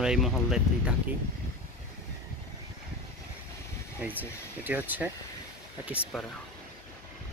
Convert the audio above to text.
এই মহল্লাতেই থাকি। এই যে এটি হচ্ছে আকিজপাড়া।